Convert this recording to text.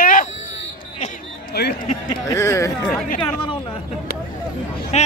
ಅದಕ್ಕೆ.